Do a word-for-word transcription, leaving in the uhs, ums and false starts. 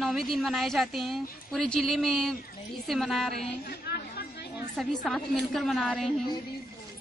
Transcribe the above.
नौवें दिन मनाए जाते हैं। पूरे जिले में इसे मना रहे हैं और सभी साथ मिलकर मना रहे हैं।